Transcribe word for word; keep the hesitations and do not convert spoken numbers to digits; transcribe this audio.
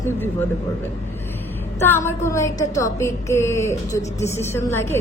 বিপদে পড়বেন। তো আমার কোনো একটা টপিকে যদি ডিসিশন লাগে।